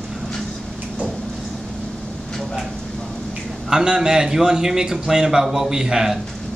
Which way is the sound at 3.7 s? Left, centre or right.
Centre.